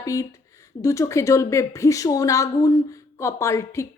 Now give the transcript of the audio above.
পিঠ, দু চোখে জ্বলবে ভীষণ আগুন, কপাল ঠিক।